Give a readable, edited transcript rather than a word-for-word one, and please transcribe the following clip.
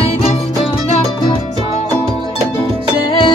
If do not.